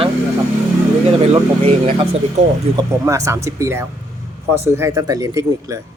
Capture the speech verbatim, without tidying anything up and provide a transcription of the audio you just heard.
นะครับอันนี้ก็จะเป็นรถผมเองนะครับเซอร์ติโก้อยู่กับผมมา สามสิบ ปีแล้ว พ่อซื้อให้ตั้งแต่เรียนเทคนิคเลย